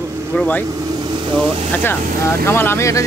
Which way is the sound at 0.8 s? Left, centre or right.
Right.